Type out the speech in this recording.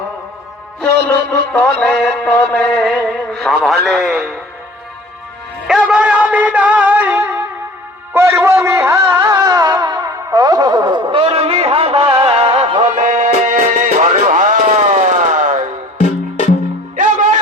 চলুক তলে তলে। সামহালে। এবার আমি নাই করব বিহা, তোর বিহা হলে। আরে ভাই। এবার।